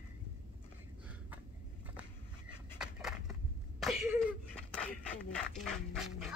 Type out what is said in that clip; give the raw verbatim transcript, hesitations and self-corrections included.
첫째, 넷째,